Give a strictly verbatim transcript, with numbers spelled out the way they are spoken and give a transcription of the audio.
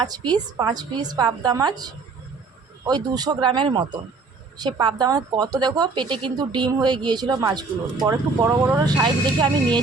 পাঁচ পিস পাঁচ পিস পাবদা মাছ, ওই দুশো গ্রামের মতন। সে পাবদা মাছ কত দেখো, পেটে কিন্তু ডিম হয়ে গিয়েছিলো মাছগুলোর। বড় একটু বড় বড় সাইজ দেখে আমি নিয়ে।